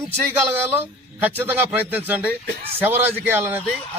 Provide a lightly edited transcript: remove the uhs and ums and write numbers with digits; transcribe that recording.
చేయగలగాలో ఖచ్చితంగా ప్రయత్నించండి. శవ రాజకీయాలు అనేది.